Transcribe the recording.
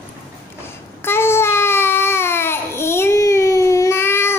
Kalla inna.